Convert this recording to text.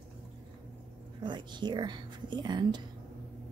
For like here, for the end.